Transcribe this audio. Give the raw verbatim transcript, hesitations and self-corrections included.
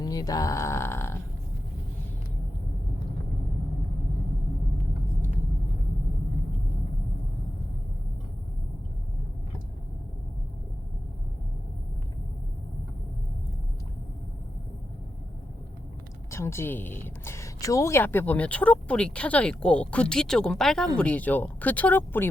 됩니다. 정지. 저기 앞에 보면 초록불이 켜져 있고 그 뒤쪽은 빨간불이죠. 그 초록불이.